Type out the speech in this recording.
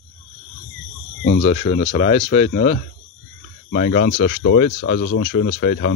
Unser schönes Reisfeld, ne? Mein ganzer Stolz, also so ein schönes Feld haben